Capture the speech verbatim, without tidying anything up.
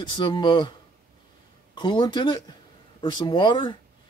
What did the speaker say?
Get some uh, coolant in it or some water.